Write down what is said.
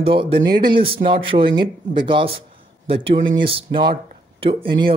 Though the needle is not showing it because the tuning is not to any of